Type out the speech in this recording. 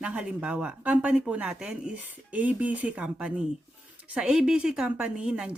Ng halimbawa. Ang company po natin is ABC Company. Sa ABC Company, nandiyan